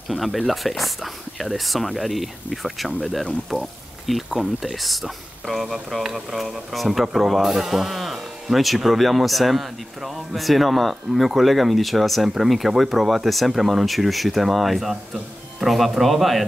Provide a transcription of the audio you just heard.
Una bella festa. E adesso magari vi facciamo vedere un po' il contesto. Prova, prova, prova, prova. Sempre a provare qua. Noi ci proviamo sempre. Di prove. Sì, no, ma un mio collega mi diceva sempre: mica voi provate sempre ma non ci riuscite mai. Esatto. Prova, prova e